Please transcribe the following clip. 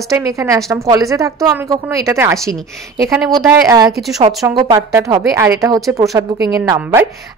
Time এখানে আসলাম, কলেজে থাকতেও আমি কখনো এটাতে আসিনি। এখানে বোধহয় কিছু সৎসঙ্গ পাঠটাট হবে। আর এটা হচ্ছে প্রসাদ বুকিং এর নাম্বার।